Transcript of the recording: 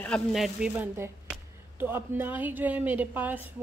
अब नेट भी बंद है, तो अब ना ही जो है मेरे पास।